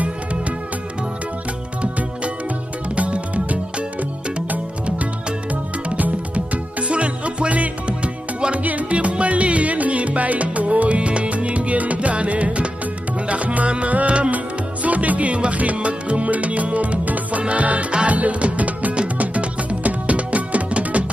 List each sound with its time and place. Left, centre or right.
1.8 s music: right
5.5 s music: right